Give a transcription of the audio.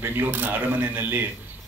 ಬೆಂಗಳೂರಿನ ಅರಮನೆಯಲ್ಲಿ.